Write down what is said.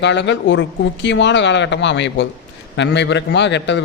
காலங்கள் ஒரு முக்கியமான காலகட்டமாக அமைய போகுது. நன்மை பிறக்குமா கெட்டது?